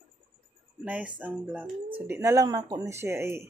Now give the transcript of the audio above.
Nice ang black. So di na lang nako ni siya ay.